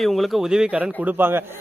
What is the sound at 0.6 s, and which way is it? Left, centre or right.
Speech, right.